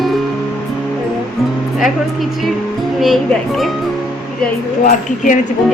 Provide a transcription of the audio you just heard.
এখন কিছুই নেই ব্যাগে, যাই হোক। তো আর কি কি এনেছি?